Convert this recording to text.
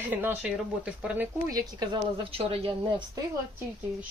Нашої роботи в парнику, як і казала завчора, я не встигла, тільки.